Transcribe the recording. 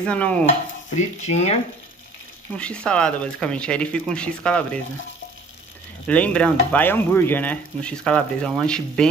No fritinha. Um X salada, basicamente. Aí ele fica um X calabresa. Lembrando, vai hambúrguer, né? No X calabresa. É um lanche bem